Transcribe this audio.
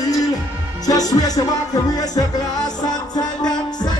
Just raise your back and raise your glass and tell them.